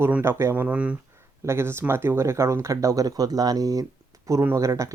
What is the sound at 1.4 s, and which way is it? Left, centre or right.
Speech, right.